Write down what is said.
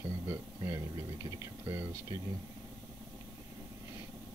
But we only really did a couple of hours digging.